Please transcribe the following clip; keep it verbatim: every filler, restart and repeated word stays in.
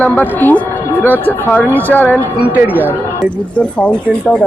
Number two, যেটা হচ্ছে furniture and interior. এই বুদ্ধর ফাউন্টেনটাও।